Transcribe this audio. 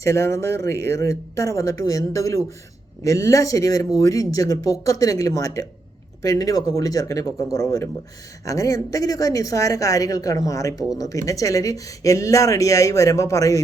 ചിലർന്ന് എത്ര വന്നിട്ടും എന്തെങ്കിലും എല്ലാം ശരി വരുമ്പോൾ ഒരു ഇഞ്ചെങ്കിലും പൊക്കത്തിനെങ്കിലും മാറ്റം, പെണ്ണിന് പൊക്കം കൂടുതൽ ചെറുക്കന് പൊക്കം കുറവ് വരുമ്പോൾ, അങ്ങനെ എന്തെങ്കിലുമൊക്കെ നിസ്സാര കാര്യങ്ങൾക്കാണ് മാറിപ്പോകുന്നത്. പിന്നെ ചിലർ എല്ലാം റെഡിയായി വരുമ്പോൾ പറയും.